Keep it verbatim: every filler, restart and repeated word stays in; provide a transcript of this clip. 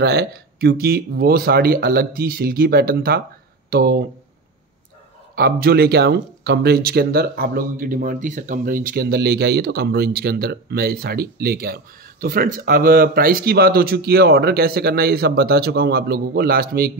रहा है, क्योंकि वो साड़ी अलग थी, सिल्की पैटर्न था। तो अब जो लेके आया हूँ कम रेंज के अंदर, आप लोगों की डिमांड थी सर कम रेंज के अंदर लेके आइए, तो कम रेंज के अंदर मैं ये साड़ी लेके आया हूँ। तो फ्रेंड्स अब प्राइस की बात हो चुकी है, ऑर्डर कैसे करना है ये सब बता चुका हूँ आप लोगों को। लास्ट में एक।